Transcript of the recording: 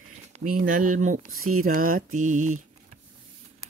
Minal mu'sirati.